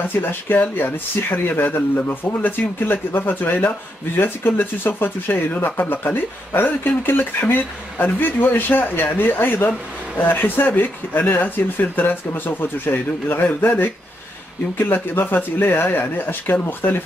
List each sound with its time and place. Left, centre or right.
0.1 s speech: left